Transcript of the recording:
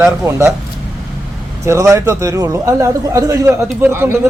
എല്ലാവർക്കും ഉണ്ട്. ചെറുതായിട്ടോ തരുള്ളൂ. അല്ല, അത് കഴിയുക, അത് ഇവർക്കുണ്ട്.